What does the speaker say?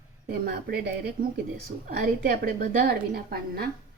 તેમાં આપણે ડાયરેક્ટ મૂકી દઈશું. આ રીતે આપણે બધા અળવીના પાનના.